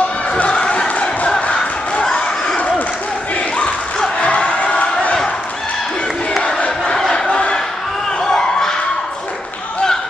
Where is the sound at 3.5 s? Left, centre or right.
Left.